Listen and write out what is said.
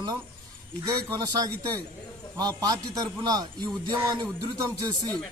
ఇదే కొనసాగితే మా పార్టీ తరఫున ఈ ఉద్యమాన్ని ఉధృతం చేసి.